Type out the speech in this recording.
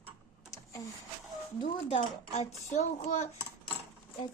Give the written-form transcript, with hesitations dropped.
Ну да, а цього.